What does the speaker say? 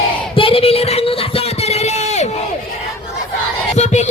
തെരുവിലിറങ്ങുക സോദരരെ.